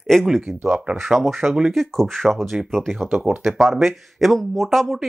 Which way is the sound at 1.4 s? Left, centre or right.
Right.